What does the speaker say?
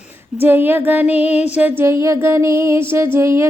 Jaya Ganesha Jaya Ganesha Jaya.